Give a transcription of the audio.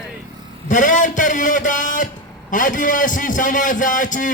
धर्मांतर विरोधात आदिवासी समाजाची.